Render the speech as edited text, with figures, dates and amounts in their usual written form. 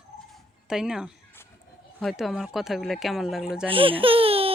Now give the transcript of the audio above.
তাই না? হয়তো আমার কথাগুলো কেমন লাগলো জানি না।